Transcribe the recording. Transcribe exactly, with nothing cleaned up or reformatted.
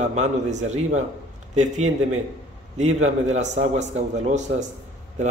La mano desde arriba, defiéndeme, líbrame de las aguas caudalosas, de